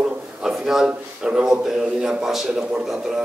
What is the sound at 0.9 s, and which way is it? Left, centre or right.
A man's voice, centre.